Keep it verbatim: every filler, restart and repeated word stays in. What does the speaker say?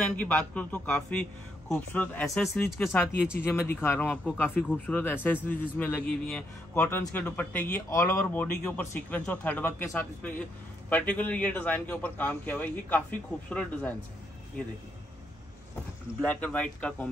की बात करूँ तो काफी खूबसूरत एसेसरीज के साथ ये चीजें मैं दिखा रहा हूँ आपको। काफी खूबसूरत एसेसरीज इसमें लगी हुई हैं। कॉटन के दुपट्टे की all over body के ऊपर सीक्वेंस और थ्रेड वर्क के साथ इस पे पर्टिकुलर ये डिजाइन के ऊपर काम किया हुआ है। ये काफी खूबसूरत डिजाइन है। ये देखिए black and white का।